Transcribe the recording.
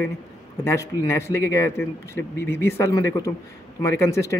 नहीं। नेस्ले के क्या आते हैं पिछले 20 साल में देखो तुम, तुम्हारी कंसिस्टेंट।